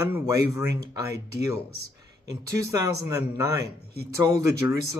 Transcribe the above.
Unwavering ideals. In 2009, he told the Jerusalem